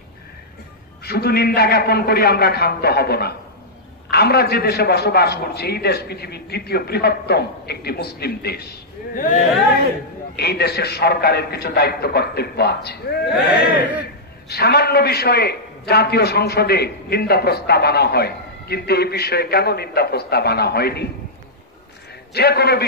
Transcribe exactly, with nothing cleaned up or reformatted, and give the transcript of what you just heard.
শুধু নিন্দা জ্ঞাপন করি আমরা ক্ষান্ত হব না। আমরা যে দেশে বসবাস করছি, এই দেশ পৃথিবীর দ্বিতীয় বৃহত্তম একটি মুসলিম দেশ। এই দেশের সরকারের কিছু দায়িত্ব কর্তব্য আছে। সামান্য বিষয়ে জাতীয় সংসদে নিন্দা প্রস্তাব আনা হয়, কিন্তু এই বিষয়ে কেন নিন্দা প্রস্তাব আনা হয়নি? যে কোনো।